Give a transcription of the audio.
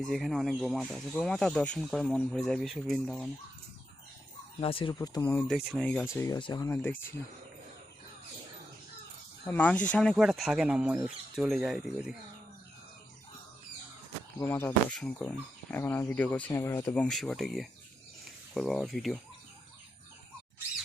যেখানে অনেক গোমাতা আছে, গোমাতা দর্শন করে মন ভরে যায় বিশ্ব বৃন্দাবনে। গাছের উপর তো ময়ূর দেখছি না, এই গাছ ওই গাছ এখন আর দেখছি না। মানুষের সামনে খুব একটা থাকে না ময়ূর, চলে যায় এদিক ওদিক। গোমাতা দর্শন করুন। এখন আর ভিডিও করছি না, এবার হয়তো বংশীবটে গিয়ে করবো আবার ভিডিও।